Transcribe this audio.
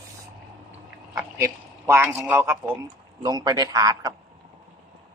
ผัดเผ็ดกวางของเราครับผมลงไปในถาดครับ